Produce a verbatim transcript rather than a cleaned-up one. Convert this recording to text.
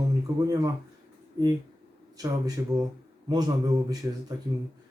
Nikogo nie ma i trzeba by się było, można byłoby się takim.